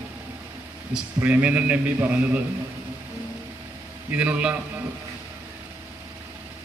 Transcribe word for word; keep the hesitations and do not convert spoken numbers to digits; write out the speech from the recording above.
Mister Premachandran M P പറഞ്ഞത് ഇതിനുള്ള.